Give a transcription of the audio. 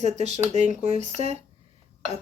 Швиденько і все. А